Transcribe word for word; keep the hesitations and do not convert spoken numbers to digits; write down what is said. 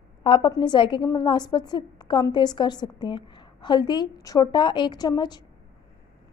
आप अपने जायके के मुनासबत से कम तेज़ कर सकते हैं। हल्दी छोटा एक चम्मच।